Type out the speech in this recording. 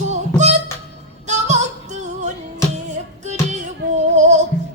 꽃 따먹던 잎 그리고.